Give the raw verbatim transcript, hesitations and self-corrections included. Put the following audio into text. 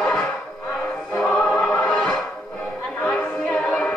I saw a nice girl.